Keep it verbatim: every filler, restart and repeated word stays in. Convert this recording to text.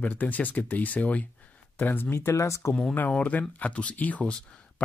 Advertencias que te hice hoy. Transmítelas como una orden a tus hijos.